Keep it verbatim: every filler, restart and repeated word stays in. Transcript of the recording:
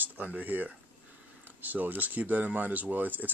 Under here. So just keep that in mind as well. It's, it's